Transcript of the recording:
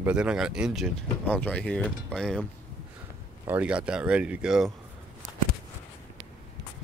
But then I got an engine. Mounts right here. Bam. Already got that ready to go.